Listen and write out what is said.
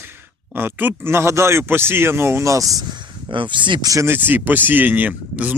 Тут, нагадаю, посіяно у нас всі пшениці посіяні з.